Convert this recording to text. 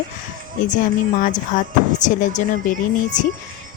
এই যে আমি মাছ ভাত ছেলের জন্য বেরিয়ে নিয়েছি।